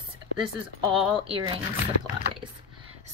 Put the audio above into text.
This is all earring supplies.